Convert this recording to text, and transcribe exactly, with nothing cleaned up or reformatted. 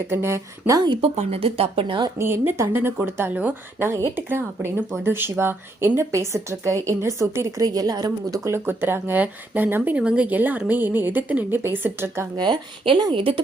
இருக்குன்னு. நான் இப்போ பண்ணது தப்புனா நீ என்ன தண்டனை கொடுத்தாலும் நான் ஏத்துக்கிறேன் அப்படின்னு போதும் சிவா என்ன பேசிட்டு இருக்க? என்ன சுத்தி இருக்கிற எல்லாரும் முதுகுல குத்துறாங்க. நான் நம்பினவங்க எல்லாருமே என்னை எதிர்த்து நின்று பேசிட்டு இருக்காங்க. எல்லாம் எதிர்த்து.